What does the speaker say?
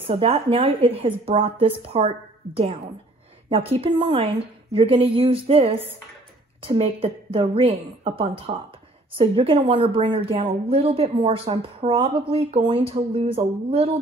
So that now it has brought this part down. Now keep in mind, you're gonna use this to make the ring up on top. So you're gonna wanna bring her down a little bit more. So I'm probably going to lose a little